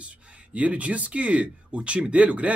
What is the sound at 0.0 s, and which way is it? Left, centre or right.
Speech, right.